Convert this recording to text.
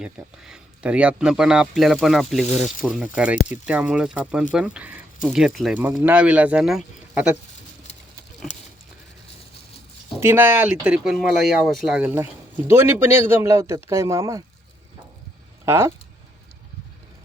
घेतात. तर यातनं पण आपल्याला पण आपली गरज पूर्ण करायची, त्यामुळंच आपण पण घेतलं आहे. मग नावीला जाणं, आता ती नाही आली तरी पण मला यावंच लागेल ना. दोन्ही पण एकदम लावतात काय मामा? हा.